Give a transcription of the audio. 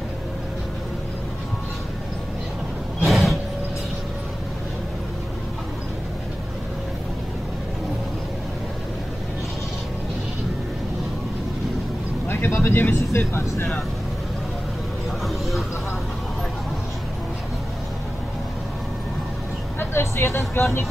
No i chyba będziemy się sypać teraz. A to jeszcze jeden zbiornik.